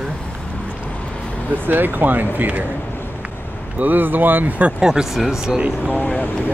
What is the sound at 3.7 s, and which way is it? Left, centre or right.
Speech, right.